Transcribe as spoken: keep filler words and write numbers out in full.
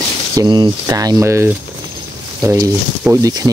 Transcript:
ជាងកាយមើលហើយពូជដូចគ្នា។